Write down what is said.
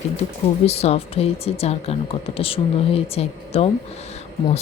কিন্তু খুবই সফট হয়েছে, যার কারণে কতটা সুন্দর হয়েছে একদম।